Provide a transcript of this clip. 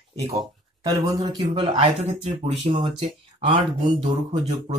একক। তাহলে বন্ধুরা কি হয়ে গেল? আয়তক্ষেত্রের পরিসীমা হচ্ছে 8 গুণ দৈর্ঘ্য যোগ প্রস্থ।